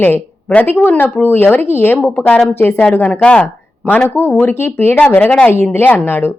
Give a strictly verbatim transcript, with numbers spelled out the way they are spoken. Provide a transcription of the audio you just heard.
బ్రతికి ఉన్నప్పుడు ఎవరికి ఏం ఉపకారం చేశాడు గనక మనకు ఊరికి పీడ విరగడ అయ్యిందిలే అన్నాడు.